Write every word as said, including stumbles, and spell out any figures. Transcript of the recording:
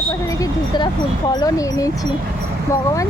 পাশে দেখি ধুতরা ফুল, ফলও নিয়ে নিয়েছি। ভগবান।